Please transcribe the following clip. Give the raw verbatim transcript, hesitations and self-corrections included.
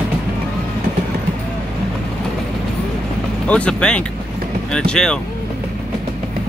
Oh, it's a bank and a jail.